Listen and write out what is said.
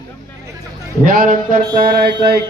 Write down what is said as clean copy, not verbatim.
यानंतर तयार राहायचा.